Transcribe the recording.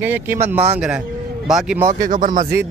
ये कीमत मांग रहा है, बाकी मौके के ऊपर मजीद।